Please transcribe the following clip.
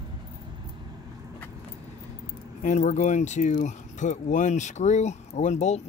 And we're going to put one screw or one bolt.